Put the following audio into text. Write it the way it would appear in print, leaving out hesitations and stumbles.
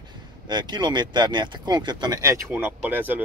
kilométernél, tehát konkrétan egy hónappal ezelőtt.